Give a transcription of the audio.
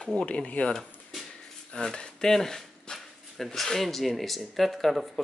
Wood in here, and then when this engine is in that kind of